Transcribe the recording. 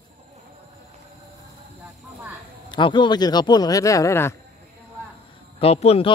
เอาขึ้นมากินข้าวปุ้นเขาเฮ็ดแล้วได้นะ ข้าวปุ้นทอด